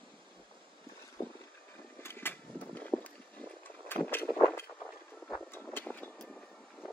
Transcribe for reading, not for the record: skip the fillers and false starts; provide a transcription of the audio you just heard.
(no speech)